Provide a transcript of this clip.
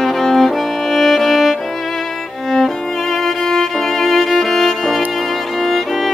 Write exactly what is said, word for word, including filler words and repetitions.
(no speech)